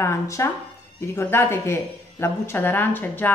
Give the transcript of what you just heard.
Arancia. Vi ricordate che la buccia d'arancia è già